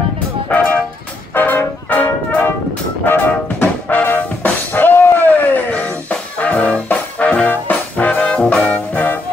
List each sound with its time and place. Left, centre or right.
0.5 s music: left
1.3 s brass instrument: left
3.1 s music: left